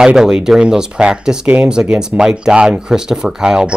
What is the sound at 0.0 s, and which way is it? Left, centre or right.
Speech, centre.